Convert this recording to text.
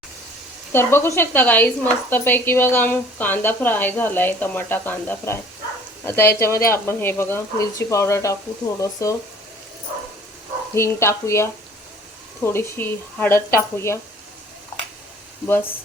तर बघू शकता गाईस, मस्तपैकी बघा कांदा फ्राय झालाय, टमाटा कांदा फ्राय. आता याच्यामध्ये आपण हे बघा मिरची पावडर टाकू, थोडंसं हिंग टाकूया, थोडीशी हळद टाकूया, बस.